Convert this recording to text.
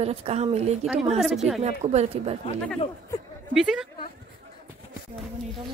बर्फ़ कहाँ मिलेगी, तो महासू पीक में आपको बर्फ़ ही बर्फ़ मिलेगी।